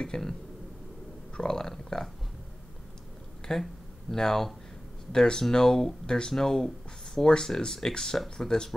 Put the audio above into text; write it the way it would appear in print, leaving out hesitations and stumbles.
We can draw a line like that. Okay, now there's no forces except for this.